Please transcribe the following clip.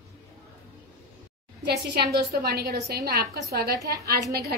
जय श्री श्याम दोस्तों, वाणी का रसोई में आपका स्वागत है। आज मैं घर